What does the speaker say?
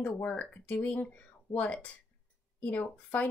The work, doing what, you know, finding.